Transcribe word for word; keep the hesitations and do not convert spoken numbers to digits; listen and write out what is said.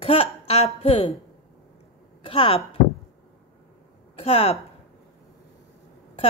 K A P, cup, cup.